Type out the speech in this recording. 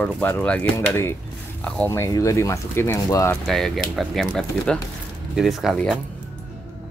Produk baru lagi yang dari Akome juga dimasukin, yang buat kayak gempet-gempet gitu. Jadi sekalian.